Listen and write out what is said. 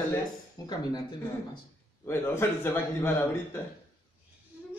Un caminante nada más. Bueno, pero se va a activar ahorita.